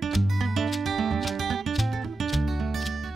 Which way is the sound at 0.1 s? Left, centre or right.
Centre.